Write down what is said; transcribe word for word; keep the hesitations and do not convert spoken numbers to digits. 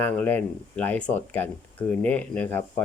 นั่งเล่นไลฟ์สดกันคืนนี้นะครับก็